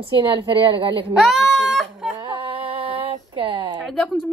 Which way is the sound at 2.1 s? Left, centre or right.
Centre.